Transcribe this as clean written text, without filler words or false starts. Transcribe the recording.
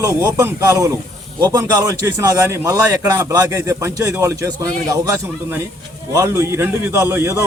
Open కాలువలు చేసినా కానీ మళ్ళా ఎక్కడైనా బ్లాక్ అయితే పంచాయతీ వాళ్ళు చేసుకునేందుకు అవకాశం ఉంటుందని వాళ్ళు ఈ రెండు విధాల్లో ఏదో.